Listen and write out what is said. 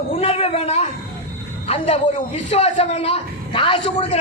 உணர்வு வேணாம், அந்த ஒரு விசுவாசம் வேணாம். காசு கொடுக்குற.